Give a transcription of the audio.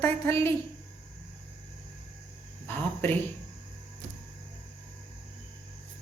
आहेत हल्ली. बापरे.